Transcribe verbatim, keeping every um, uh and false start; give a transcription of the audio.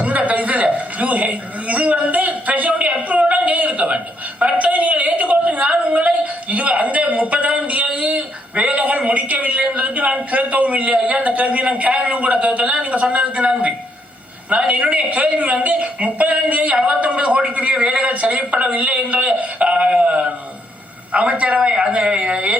இந்த இதுல யூ- இது வந்து ட்ரெஷருடைய அப்ரூவல் தான் செய்திருக்க வேண்டும். மற்ற நீங்கள் ஏற்றுக்கொண்டு நான் உங்களை இது அந்த முப்பதாம் தேதி வேலைகள் முடிக்கவில்லை என்றதுக்கு நான் கேட்கவும் இல்லை ஐயா. அந்த கேள்வியை நான் காரணம் கூட கேட்கல. நீங்க சொன்னதுக்கு நன்றி. நான் என்னுடைய கேள்வி வந்து முப்பதாம் தேதி அறுபத்தொன்பது கோடிக்குரிய வேலைகள் செய்யப்படவில்லை என்ற ஆஹ், அமைச்சரவை அந்த.